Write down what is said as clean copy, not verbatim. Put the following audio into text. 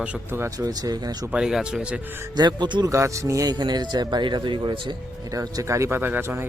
অশ্বত্থ গাছ রয়েছে, এখানে সুপারি গাছ রয়েছে। যাই হোক, প্রচুর গাছ নিয়ে এখানে বাড়িটা তৈরি করেছে। এটা হচ্ছে কারি পাতা গাছ, অনেক।